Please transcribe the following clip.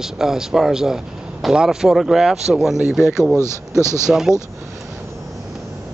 As far as a lot of photographs of when the vehicle was disassembled.